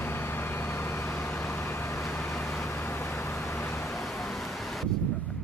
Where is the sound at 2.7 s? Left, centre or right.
Left.